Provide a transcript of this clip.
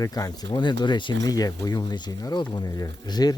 Американці. Вони, до речі, не є войовничий народ, вони є жирні.